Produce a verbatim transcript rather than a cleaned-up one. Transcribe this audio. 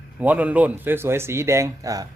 หัวโล้นๆสวยๆสีแดงอ่า